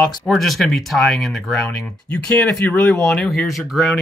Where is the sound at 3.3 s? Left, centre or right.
Centre.